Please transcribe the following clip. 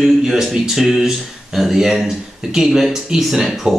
USB 2s at the end, the gigabit Ethernet port.